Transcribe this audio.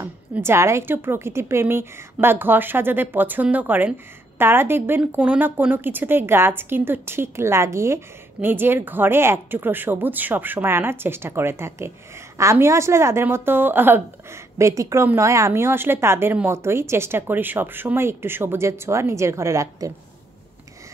যারা একটু প্রকৃতিপ্রেমী বা ঘর সাজাতে পছন্দ করেন তারা দেখবেন কোনো না কোনো কিছুতে গাছ কিন্তু ঠিক লাগিয়ে নিজের ঘরে এক টুকরো সবুজ সবসময় আনার চেষ্টা করে থাকে। আমিও আসলে তাদের মতো ব্যতিক্রম নয়, আমিও আসলে তাদের মতোই চেষ্টা করি সবসময় একটু সবুজের ছোঁয়া নিজের ঘরে রাখতে।